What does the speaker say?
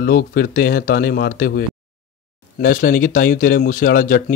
लोग फिरते हैं ताने मारते हुए। नेक्स्ट लाइन है कि ताइयों तेरे मूसे वाला जटनी।